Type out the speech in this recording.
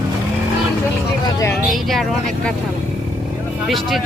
চন্ডী বাজার, এই যে আরো অনেক কাঁঠাল বৃষ্টির।